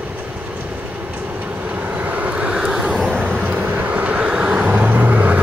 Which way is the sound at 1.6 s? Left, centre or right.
Right.